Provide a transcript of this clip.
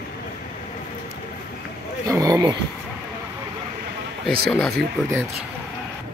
Então vamos conhecer o navio por dentro.